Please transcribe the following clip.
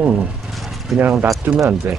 그냥 놔두면 안 돼.